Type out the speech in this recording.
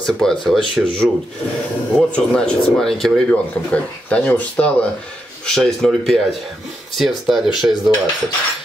Просыпаться. Вообще жуть. Вот что значит с маленьким ребенком как. Танюш встала в 6:05. Все встали в 6:20.